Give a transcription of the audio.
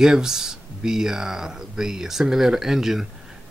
Gives the simulator engine